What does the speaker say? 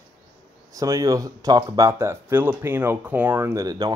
Some of you will talk about that Filipino corn, that it don't